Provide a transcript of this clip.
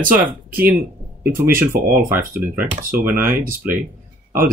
And so I've keyed in information for all 5 students, right? So when I display, I'll